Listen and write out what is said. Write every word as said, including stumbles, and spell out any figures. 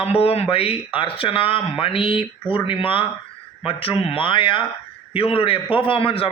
சம்பவம் பை அர்ச்சனா, மணி, பூர்ணிமா மற்றும் மாயா. இவங்களுடைய பெர்ஃபார்மன்ஸ்.